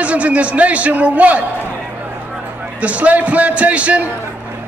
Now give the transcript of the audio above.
Prisons in this nation were what? The slave plantation.